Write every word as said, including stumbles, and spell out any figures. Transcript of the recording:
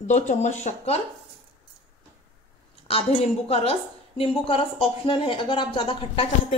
दो चम्मच शक्कर, आधे नींबू का रस। नींबू का रस ऑप्शनल है, अगर आप ज़्यादा खट्टा चाहते।